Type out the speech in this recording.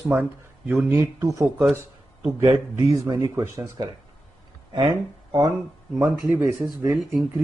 Month you need to focus to get these many questions correct, and on monthly basis will increase.